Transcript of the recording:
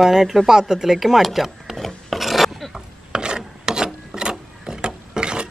ആയിട്ടുള്ള പാത്രത്തിലേക്ക് മാറ്റാം.